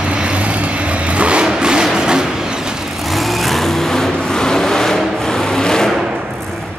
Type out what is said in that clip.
(no speech)